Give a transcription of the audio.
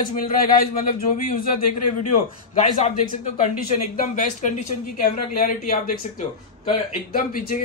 मिल रहा है गाइस। मतलब जो भी यूजर देख रहे हैं वीडियो गाइस, आप देख सकते हो कंडीशन एकदम बेस्ट कंडीशन की, कैमरा क्लैरिटी आप देख सकते हो एकदम पीछे।